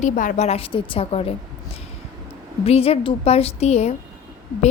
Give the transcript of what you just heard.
বারবার আসতে ইচ্ছা করে। ব্রিজের দুপাশ দিয়ে।